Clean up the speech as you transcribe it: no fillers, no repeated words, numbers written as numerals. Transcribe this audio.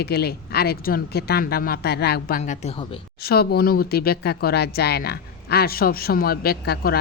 গেলে আরেকজনকে ঠান্ডা মাথায় রাগ ভাঙাতে হবে। সব অনুভূতি ব্যাখ্যা করা যায় না, আর সব সময় ব্যাখ্যা করা।